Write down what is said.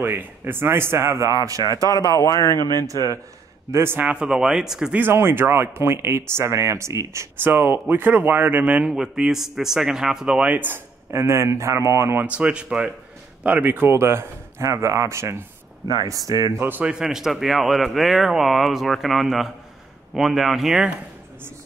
It's nice to have the option. I thought about wiring them into this half of the lights because these only draw like 0.87 amps each. So we could have wired them in with the second half of the lights and then had them all on one switch, but thought it'd be cool to have the option. Nice, dude. Josue finished up the outlet up there while I was working on the one down here.